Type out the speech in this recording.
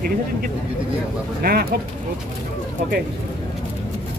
Ini sedikit. Nah, hop. Oke.